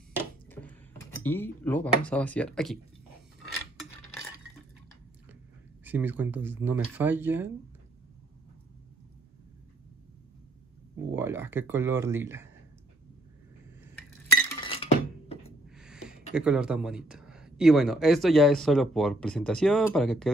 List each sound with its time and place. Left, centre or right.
0.5 s speech: centre
5.9 s speech: centre
11.1 s speech: centre
14.3 s clink: centre
15.7 s speech: centre